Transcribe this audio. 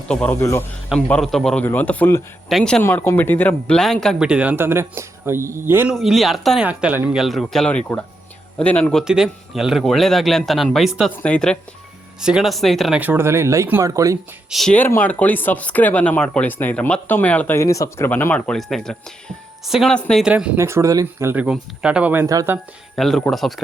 ಬರೋದಿಲ್ಲೋ, ನಮ್ಗೆ ಬರುತ್ತೋ ಬರೋದಿಲ್ಲೋ ಅಂತ ಫುಲ್ ಟೆನ್ಷನ್ ಮಾಡ್ಕೊಂಡ್ಬಿಟ್ಟಿದ್ದೀರ, ಬ್ಲ್ಯಾಂಕ್ ಆಗಿಬಿಟ್ಟಿದ್ದೀರ. ಅಂತಂದರೆ ಏನು ಇಲ್ಲಿ ಅರ್ಥನೇ ಆಗ್ತಾಯಿಲ್ಲ ನಿಮ್ಗೆಲ್ರಿಗೂ, ಕೆಲವರಿಗೆ ಕೂಡ. ಅದೇ ನನಗೆ ಗೊತ್ತಿದೆ. ಎಲ್ರಿಗೂ ಒಳ್ಳೇದಾಗಲಿ ಅಂತ ನಾನು ಬಯಸ್ತಾ ಸ್ನೇಹಿತರೆ, ಸಿಗೋಣ ಸ್ನೇಹಿತರೆ ನೆಕ್ಸ್ಟ್ ವಿಡಿಯೋದಲ್ಲಿ. ಲೈಕ್ ಮಾಡ್ಕೊಳ್ಳಿ, ಶೇರ್ ಮಾಡ್ಕೊಳ್ಳಿ, ಸಬ್ಸ್ಕ್ರೈಬನ್ನು ಮಾಡ್ಕೊಳ್ಳಿ ಸ್ನೇಹಿತರೆ. ಮತ್ತೊಮ್ಮೆ ಹೇಳ್ತಾ ಇದ್ದೀನಿ, ಸಬ್ಸ್ಕ್ರೈಬನ್ನು ಮಾಡ್ಕೊಳ್ಳಿ ಸ್ನೇಹಿತರೆ. ಸಿಗೋಣ ಸ್ನೇಹಿತರೆ ನೆಕ್ಸ್ಟ್ ವಿಡಿಯೋದಲ್ಲಿ. ಎಲ್ರಿಗೂ ಟಾಟಾ ಬಾಬಾಯ್ ಅಂತ ಹೇಳ್ತಾ ಎಲ್ಲರೂ ಕೂಡ ಸಬ್ಸ್ಕ್ರೈಬ್.